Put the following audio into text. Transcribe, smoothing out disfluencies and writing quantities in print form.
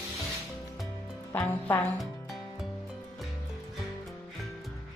ฟังฟัง